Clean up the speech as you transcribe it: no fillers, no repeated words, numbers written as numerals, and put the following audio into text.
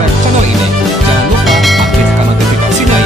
Channel ini. Jangan lupa aktifkan notifikasinya.